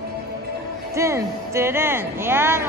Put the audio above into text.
Dun, dun, dun. Yan.